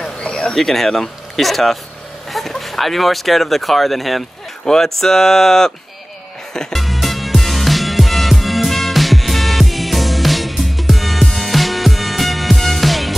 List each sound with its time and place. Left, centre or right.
0.2 s a sound: centre
0.6 s speech: centre
6.5 s music: centre
6.8 s music: centre